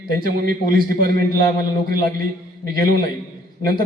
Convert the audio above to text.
त्यांच्यामुळे मी पोलीस डिपार्टमेंटला मला नोकरी लागली, मी गेलो नाही. नंतर.